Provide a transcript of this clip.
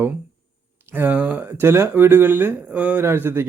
ചില വീടുകളിൽ ഒരാഴ്ചത്തേക്ക്.